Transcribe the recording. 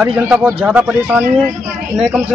हमारी जनता बहुत ज़्यादा परेशानी है, इन्हें कम से।